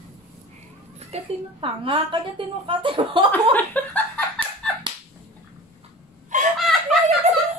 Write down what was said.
Katino tanga, kanya tinukate mo.